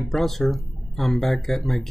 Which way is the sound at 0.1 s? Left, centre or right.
Centre.